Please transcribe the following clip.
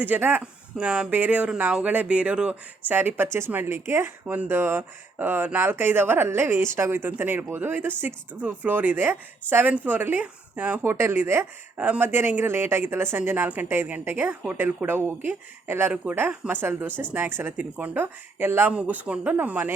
ಜನ ಬೇರೆಯವರು, ನಾವುಗಳೇ ಬೇರೆಯವರು ಸ್ಯಾರಿ ಪರ್ಚೇಸ್ ಮಾಡಲಿಕ್ಕೆ ಒಂದು 4-5 ಅವರ್ ಅಲ್ಲೇ ವೇಸ್ಟ್ ಆಗೋಯ್ತು ಅಂತಲೇ ಹೇಳ್ಬೋದು. ಇದು ಸಿಕ್ಸ್ತ್ ಫ್ಲೋರ್ ಇದೆ. ಸೆವೆಂತ್ ಫ್ಲೋರಲ್ಲಿ ಹೋಟೆಲ್ ಇದೆ. ಮಧ್ಯಾಹ್ನ ಹೆಂಗಿರೋ ಲೇಟ್ ಆಗಿತ್ತಲ್ಲ, ಸಂಜೆ 4 ಗಂಟೆ 5 ಗಂಟೆಗೆ ಹೋಟೆಲ್ ಕೂಡ ಹೋಗಿ ಎಲ್ಲರೂ ಕೂಡ ಮಸಾಲೆ ದೋಸೆ, ಸ್ನ್ಯಾಕ್ಸ್ ಎಲ್ಲ ತಿನ್ಕೊಂಡು ಎಲ್ಲ ಮುಗಿಸ್ಕೊಂಡು ನಮ್ಮ ಮನೆ.